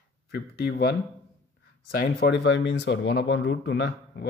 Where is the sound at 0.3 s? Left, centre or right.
Left.